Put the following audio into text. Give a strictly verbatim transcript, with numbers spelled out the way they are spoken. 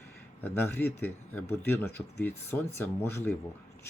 Нагріти будиночок від сонця можливо.